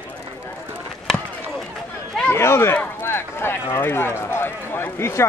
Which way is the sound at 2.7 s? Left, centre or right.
Left.